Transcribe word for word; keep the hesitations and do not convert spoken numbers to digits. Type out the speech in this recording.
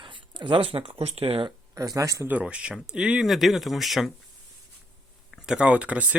Зараз вона коштує значно дорожче. І не дивно, тому що така от красива.